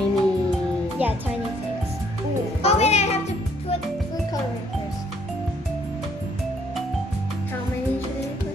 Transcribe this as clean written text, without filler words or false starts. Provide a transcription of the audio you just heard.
Yeah, tiny things. Ooh. Oh wait, I have to put food coloring first. How many should I put?